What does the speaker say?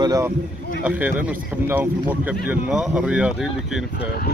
أخيرا واستقبلناهم في المركب ديالنا الرياضي اللي كاين في.